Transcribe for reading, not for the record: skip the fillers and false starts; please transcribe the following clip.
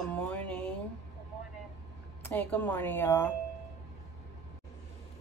Good morning. Good morning. Hey, good morning, y'all.